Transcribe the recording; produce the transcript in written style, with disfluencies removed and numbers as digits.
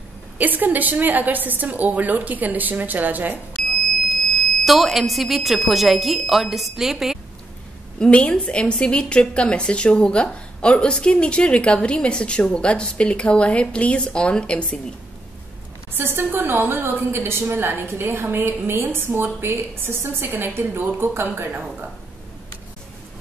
इस कंडीशन में अगर सिस्टम ओवरलोड की कंडीशन में चला जाए तो MCB trip हो जाएगी और डिस्प्ले पे mains MCB trip का मैसेज शो होगा और उसके नीचे recovery message show होगा जिस पे लिखा हुआ है please on MCB। System को normal working condition में लाने के लिए हमें मेंस मोड पे सिस्टम से कनेक्टेड लोड को कम करना होगा।